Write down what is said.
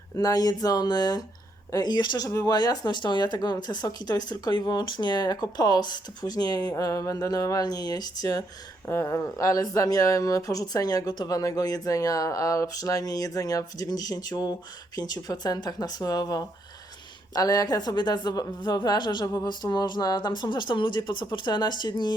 Najedzony. I jeszcze, żeby była jasność, to te soki to jest tylko i wyłącznie jako post. Później będę normalnie jeść, ale z zamiarem porzucenia gotowanego jedzenia, a przynajmniej jedzenia w 95% na surowo. Ale jak ja sobie teraz wyobrażę, że po prostu można, tam są zresztą ludzie po 14 dni.